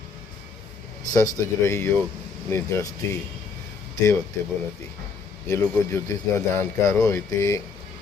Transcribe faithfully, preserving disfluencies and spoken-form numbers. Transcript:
શસ્ત્રગ્રહી યોગની દ્રષ્ટિ તે વખતે પણ હતી. એ લોકો જ્યોતિષના જાણકાર હોય તે.